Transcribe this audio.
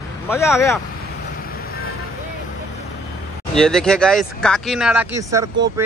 मजा आ गया। ये देखिए गाइस, काकीनाडा की सड़कों पे